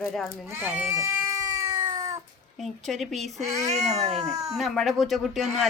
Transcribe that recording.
ഒരാൾ നിന്ന് കരയുന്നത്, എനിക്കൊരു പീസ് എന്നാ പറയുന്നത്. നമ്മുടെ പൂച്ചക്കുട്ടിയൊന്നും.